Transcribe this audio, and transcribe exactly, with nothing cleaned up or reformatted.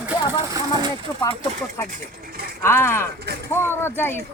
আবার সামান্য একটু পার্থক্য থাকবে। হ্যাঁ, খরজাই।